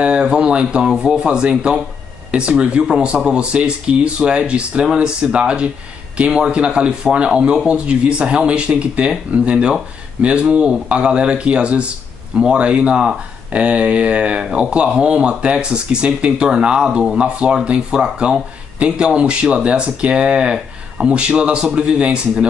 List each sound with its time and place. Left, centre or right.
0.0 s speech: centre